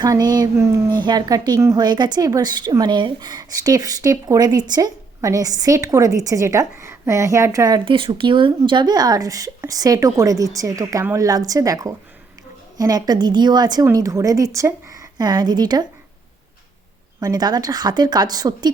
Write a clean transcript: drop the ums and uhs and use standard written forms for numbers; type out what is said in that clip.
এখানে hair cutting হয়ে গেছে। এবার মানে স্টেপ স্টেপ করে দিচ্ছে, মানে সেট করে দিচ্ছে, যেটা হেয়ার ড্রায়ার দিয়ে শুকিয়েও যাবে আর সেটও করে দিচ্ছে। তো কেমন লাগছে দেখো। এখানে একটা দিদিও আছে, উনি ধরে দিচ্ছে। দিদিটা মানে দাদাটার হাতের কাজ সত্যি।